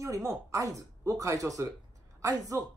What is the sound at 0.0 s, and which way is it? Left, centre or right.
Speech, right.